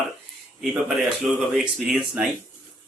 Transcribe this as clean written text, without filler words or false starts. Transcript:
এই ব্যাপারে আসলে ওইভাবে এক্সপিরিয়েন্স নাই।